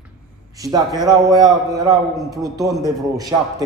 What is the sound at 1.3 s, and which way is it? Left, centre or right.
Speech, centre.